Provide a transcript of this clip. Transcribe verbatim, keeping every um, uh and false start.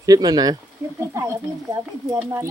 คลิปมันไหน คลิปที่ถ่ายกับพี่เสือพี่เสือนอน